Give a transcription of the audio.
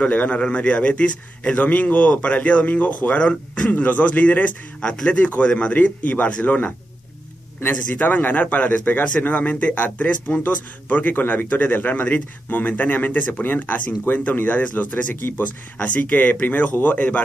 Le gana Real Madrid a Betis. El domingo, para el día domingo, jugaron los dos líderes, Atlético de Madrid y Barcelona. Necesitaban ganar para despegarse nuevamente a 3 puntos, porque con la victoria del Real Madrid momentáneamente se ponían a 50 unidades los tres equipos. Así que primero jugó el